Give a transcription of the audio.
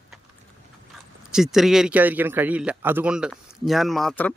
ചിത്രീകരിക്കാതിരിക്കാൻ കഴിയില്ല. അതുകൊണ്ട് ഞാൻ മാത്രം.